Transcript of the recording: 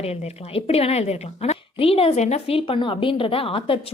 எழுதிருக்கலாம், எப்படி வேணால் எழுதிருக்கலாம். ஆனால் ரீடர்ஸ் என்ன ஃபீல் பண்ணும் அப்படின்றத ஆத்தர்.